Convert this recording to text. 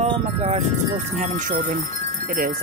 Oh my gosh, it's worse than having children. It is.